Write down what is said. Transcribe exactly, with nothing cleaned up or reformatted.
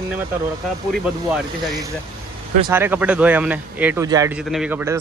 में तर हो रखा था, पूरी बदबू आ रही थी शरीर से। फिर सारे कपड़े धोए हमने, ए टू जेड जितने भी कपड़े थे।